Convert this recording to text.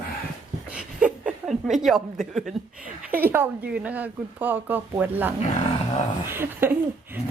มันไม่ยอมเดินไม่ยอมยืนนะคะ คุณพ่อก็ปวดหลัง